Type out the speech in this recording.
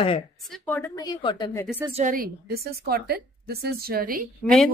है। सिर्फ बॉर्डर में ये कॉटन है। This is zari, this is cotton, this is zari. Main.